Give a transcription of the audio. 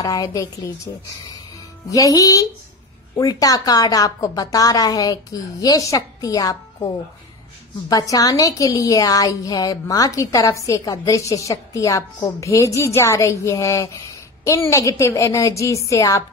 रहा है, देख लीजिए। यही उल्टा कार्ड आपको बता रहा है कि ये शक्ति आपको बचाने के लिए आई है। माँ की तरफ से एक अदृश्य शक्ति आपको भेजी जा रही है। इन नेगेटिव एनर्जी से आप।